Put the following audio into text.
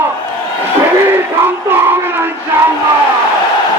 শিবির ক্ষান্ত হবে না ইনশাআল্লাহ।